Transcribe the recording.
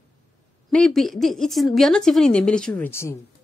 Maybe it is, we are not even in a military regime.